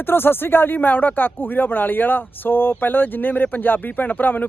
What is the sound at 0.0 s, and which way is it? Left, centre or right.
Speech, left.